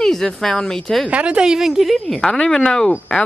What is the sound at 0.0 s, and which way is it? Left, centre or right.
Speech, centre.